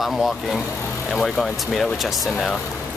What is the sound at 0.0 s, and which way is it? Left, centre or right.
Speech, centre.